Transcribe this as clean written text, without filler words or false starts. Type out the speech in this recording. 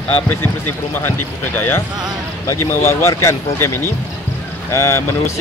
Presint-presint perumahan di Putrajaya bagi mewar-warkan program ini menerusi.